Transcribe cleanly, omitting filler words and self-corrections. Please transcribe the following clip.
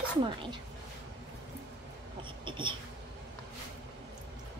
It's mine.